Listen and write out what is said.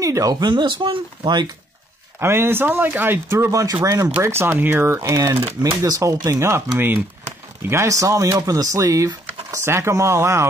Need to open this one? Like, I mean, it's not like I threw a bunch of random bricks on here and made this whole thing up. I mean, you guys saw me open the sleeve, stack them all out.